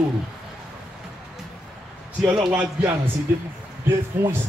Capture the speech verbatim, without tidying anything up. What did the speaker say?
Tí Ọlọ́run wá gbé àrànṣe dé fún.